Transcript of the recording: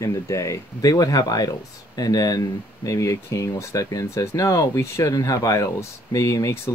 In the day, they would have idols, and then maybe a king will step in and says, no, we shouldn't have idols. Maybe he makes a